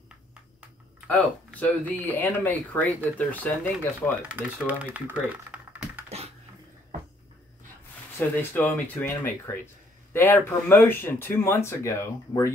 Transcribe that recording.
Oh, so the AnimaCrate that they're sending, guess what? They still owe me 2 crates. So they still owe me 2 anime crates. They had a promotion 2 months ago where